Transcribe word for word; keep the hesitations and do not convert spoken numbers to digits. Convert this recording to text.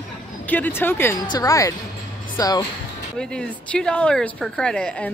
Get a token to ride. So it is two dollars per credit, and